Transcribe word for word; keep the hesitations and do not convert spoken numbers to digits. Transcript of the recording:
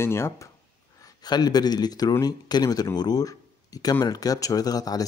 Sign up، يخلي البريد الإلكتروني، كلمة المرور، يكمل الكابتشا ويضغط على.